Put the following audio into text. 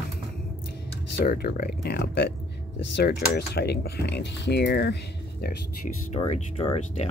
serger right now, but the serger is hiding behind here. There's two storage drawers down.